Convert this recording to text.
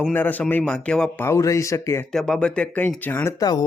આવનારા સમયમાં કેવા ભાવ રહી શકે તે બાબતે કંઈ જાણતા હો.